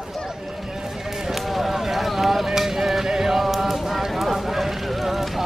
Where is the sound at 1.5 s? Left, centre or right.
Centre.